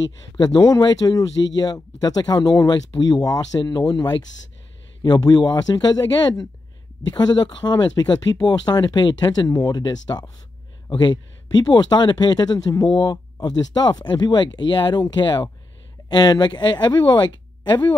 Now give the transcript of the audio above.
Because no one likes Rachel Zegler. That's like how no one likes Brie Larson. No one likes, you know, Brie Larson. Because, again, because of the comments, because people are starting to pay attention more to this stuff. Okay? People are starting to pay attention to more of this stuff. And people are like, yeah, I don't care. And, like, everywhere.